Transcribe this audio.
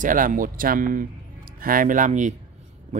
Sẽ là 125.000.